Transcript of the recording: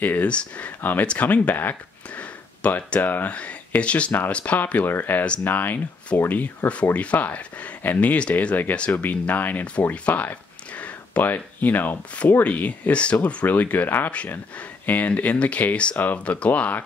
is. It's coming back, but it's just not as popular as 9, 40, or 45. And these days, I guess it would be 9 and 45. But, you know, 40 is still a really good option. And in the case of the Glock,